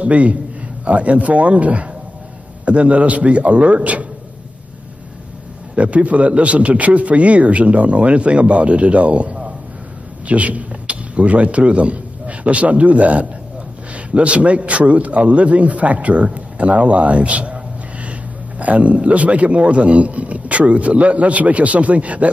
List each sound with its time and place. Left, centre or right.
0.0 s a man's voice: right
5.8 s speech: right
18.6 s speech: right